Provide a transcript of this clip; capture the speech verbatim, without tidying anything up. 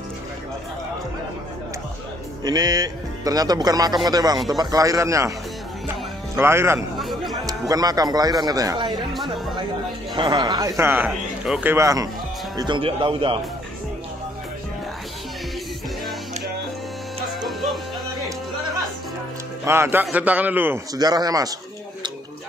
Ini ternyata bukan makam katanya Bang, tempat kelahirannya. Kelahiran. Bukan makam, kelahiran katanya. Kelahiran mana tempat kelahiran? Oke Bang, itu yang tidak tahu dah. Ah, tak ceritakan dulu sejarahnya Mas.